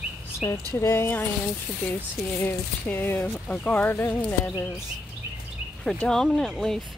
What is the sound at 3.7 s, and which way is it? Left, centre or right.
Speech, left.